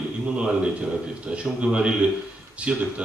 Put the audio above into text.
И мануальные терапевты, о чем говорили все доктора.